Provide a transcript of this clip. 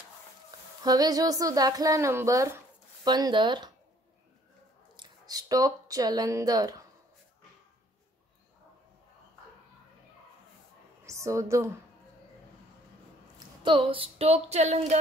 હવે જોશું દાખલા નંબર 15, સ્ટોક ચલન દર શોધો. તો સ્ટોક ચલન દર.